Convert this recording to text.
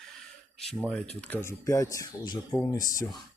Що мають, от кажу, 5 вже повністю.